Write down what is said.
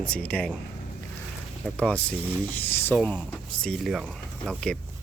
สีแดง แล้วก็สีส้มสีเหลืองเราเก็บ